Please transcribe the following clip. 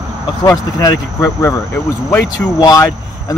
across the Connecticut River. It was way too wide, and